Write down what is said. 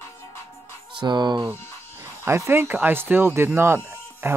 So I think I still did not have